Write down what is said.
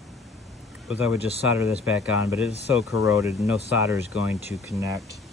Was I would just solder this back on, but it is so corroded, no solder is going to connect.